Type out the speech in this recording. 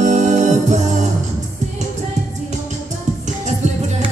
That's when they put your